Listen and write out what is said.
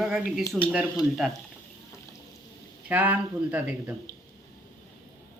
बघा किती सुंदर फुलतात, छान फुलतात एकदम.